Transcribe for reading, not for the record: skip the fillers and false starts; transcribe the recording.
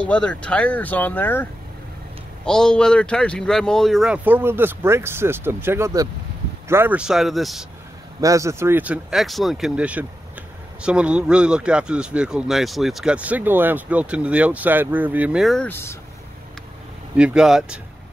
Weather tires on there. All weather tires. You can drive them all year round. Four-wheel disc brake system. Check out the driver's side of this Mazda 3. It's in excellent condition. Someone really looked after this vehicle nicely. It's got signal lamps built into the outside rear view mirrors. You've got